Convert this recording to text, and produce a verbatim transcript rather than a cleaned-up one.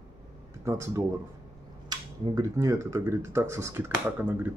пятнадцать долларов. Он говорит, нет, это, говорит, и так со скидкой, так она, говорит,